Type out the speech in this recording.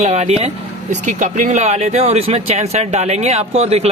लगा लिए हैं, इसकी कपलिंग लगा लेते हैं और इसमें चैन सेट डालेंगे आपको और दिखला।